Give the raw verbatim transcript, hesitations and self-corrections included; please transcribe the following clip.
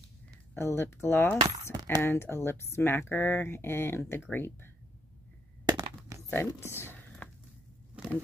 A lip gloss and a lip smacker in the grape scent. And